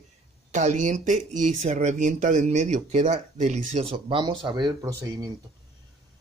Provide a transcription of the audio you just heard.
Caliente y se revienta de en medio, queda delicioso. Vamos a ver el procedimiento.